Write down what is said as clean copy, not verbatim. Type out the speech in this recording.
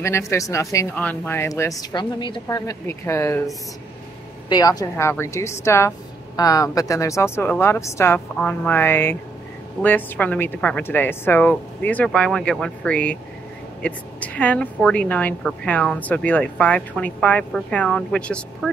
Even if there's nothing on my list from the meat department, because they often have reduced stuff, but then there's also a lot of stuff on my list from the meat department today. So these are buy one, get one free. It's $10.49 per pound, so it'd be like $5.25 per pound, which is